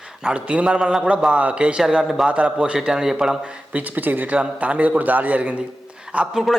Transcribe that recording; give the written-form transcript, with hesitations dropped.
నాడు తీన్మార్ మల్లన్న కూడా కేసీఆర్ గారిని బాతాల పోషెట్టి అని చెప్పడం, పిచ్చి పిచ్చి తిట్టడం, తన మీద కూడా దాడి జరిగింది. అప్పుడు కూడా.